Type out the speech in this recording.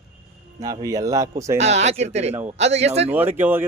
ನಾವು ಎಲ್ಲಕ್ಕೂ ಸೈನ್ ಹಾಕಿರ್ತೀರಿ. ನಾವು ಅದು ಎಷ್ಟು ನೋಡಕ್ಕೆ ಹೋಗಿ.